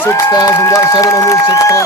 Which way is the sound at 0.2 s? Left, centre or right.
Left.